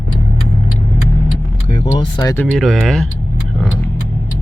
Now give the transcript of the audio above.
그리고 사이드 미러에.